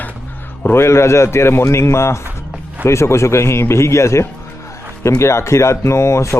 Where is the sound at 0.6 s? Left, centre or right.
Left.